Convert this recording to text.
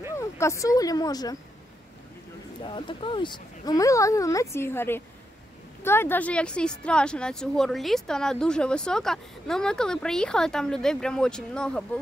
Ну, косулі може. Да, така ось. Ну, ми лазили на цій горі. Та навіть як і страшно на цю гору лізти, вона дуже висока. Но ми коли приїхали, там людей прям дуже много було.